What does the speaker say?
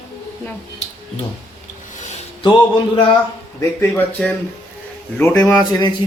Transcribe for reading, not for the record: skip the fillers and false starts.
না। তো বন্ধুরা দেখতেই পাচ্ছেন লোটে মাছ এনেছি।